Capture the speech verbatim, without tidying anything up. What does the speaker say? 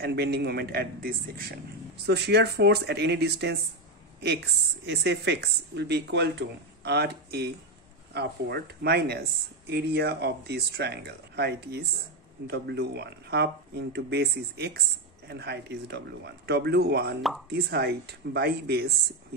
And bending moment at this section. So shear force at any distance x, S F X, will be equal to R A upward minus area of this triangle. Height is W one, half into base is x and height is W one. W one, this height by base,